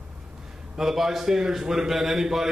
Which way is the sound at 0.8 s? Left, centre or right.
Centre.